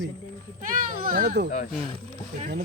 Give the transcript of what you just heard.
জানো তো এখানে।